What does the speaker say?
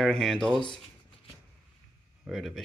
Handles right over